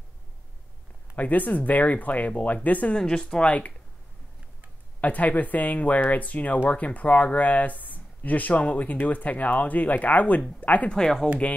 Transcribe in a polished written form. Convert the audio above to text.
Like, this is very playable. Like, this isn't just like a type of thing where it's, you know, work in progress, just showing what we can do with technology. Like, I could play a whole game.